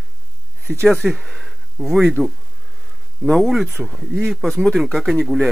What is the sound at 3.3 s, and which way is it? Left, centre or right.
Speech, centre.